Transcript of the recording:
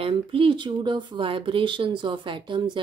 Amplitude of vibrations of atoms.